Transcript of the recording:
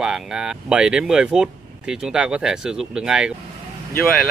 Khoảng 7 đến 10 phút thì chúng ta có thể sử dụng được ngay. Như vậy.